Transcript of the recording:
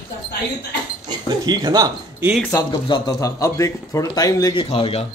तो ठीक है ना, एक साथ गप जाता था, अब देख थोड़ा टाइम लेके खाएगा।